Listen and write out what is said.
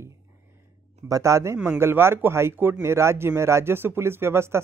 बता दें, मंगलवार को हाईकोर्ट ने राज्य में राजस्व पुलिस व्यवस्था।